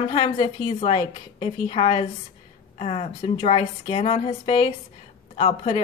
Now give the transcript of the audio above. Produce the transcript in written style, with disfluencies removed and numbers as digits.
Sometimes if he has some dry skin on his face, I'll put it